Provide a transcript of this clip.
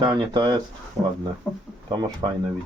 Specjalnie to jest ładne. To masz fajne.